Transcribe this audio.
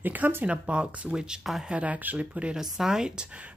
It comes in a box, which I had actually put it aside.